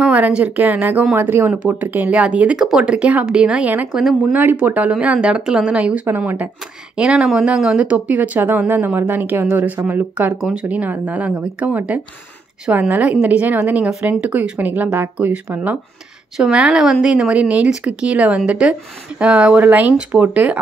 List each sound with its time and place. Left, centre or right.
0.0 s speech: centre
3.9 s speech: centre
4.2 s speech: right
7.0 s speech: centre; by 10.3 s right
10.3 s speech: centre
16.3 s speech: centre